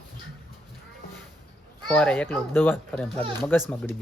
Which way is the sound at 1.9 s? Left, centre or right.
Centre.